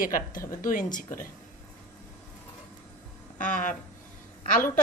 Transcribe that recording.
কাটতে হবে 2 ইঞ্চি করে। আর আলুটা।